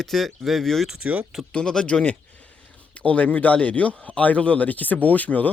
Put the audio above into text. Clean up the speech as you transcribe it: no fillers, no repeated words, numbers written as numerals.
Ve Vio'yu tutuyor. Tuttuğunda da Johnny olaya müdahale ediyor. Ayrılıyorlar. İkisi boğuşmuyordu.